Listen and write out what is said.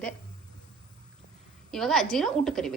ಇವಾಗ ಅಜ್ಜಿನ ಊಟ ಕರಿಬೇಕು.